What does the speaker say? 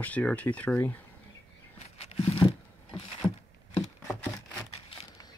023.